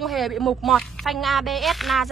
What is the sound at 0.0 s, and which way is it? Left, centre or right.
A woman's voice, centre.